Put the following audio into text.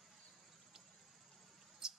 (no speech)